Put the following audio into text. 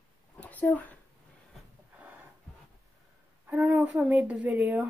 So, I don't know if I made the video.